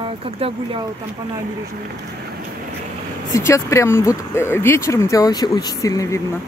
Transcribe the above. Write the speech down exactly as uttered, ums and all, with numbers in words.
Когда гуляла там по набережной. Сейчас прям вот вечером тебя вообще очень сильно видно.